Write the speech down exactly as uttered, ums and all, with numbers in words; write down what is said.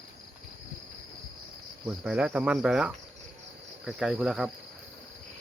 หมุนไปแล้วตะมันไปแล้ว ไกลๆพุ่นแล้วครับ